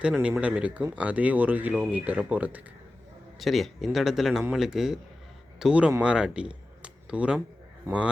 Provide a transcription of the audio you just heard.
எத்தனை நிமிடம் இருக்கும் அதே 1 கிலோமீட்டரை போகிறதுக்கு? சரியா? இந்த இடத்துல நம்மளுக்கு தூரம் மாறாட்டி, தூரம்.